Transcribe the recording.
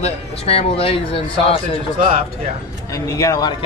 Scrambled eggs and sausage left, yeah. And you got a lot of